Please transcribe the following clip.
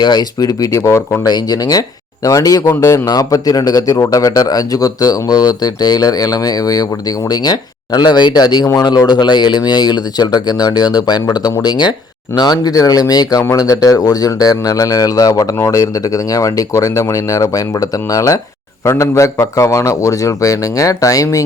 High speed பிடி power கொண்ட இன்ஜினுங்க. இந்த வண்டியை கொண்டு 42 கத்தி ரோட்டாவேட்டர், 5 கொத்து 9 கொத்து டெய்லர் எல்லாமே உபயோகப்படுத்திக்க முடியுங்க. நல்ல வெயிட் அதிகமான லோடுகளை எளிமையாக இழுத்து செல்றதுக்கு இந்த வண்டி வந்து பயன்படுத்த முடியுங்க. நான்கு டயர்களுமே கம்பெனி tyre, original tyre, நல்ல நிலையில் தான் பட்டனோடு இருந்துட்டு இருக்குதுங்க. வண்டி குறைந்த மணி நேரம் பயன்படுத்துறதுனால front and back பக்காவான ஒரிஜினல் பெயிண்ட்டுங்க. டைமிங்.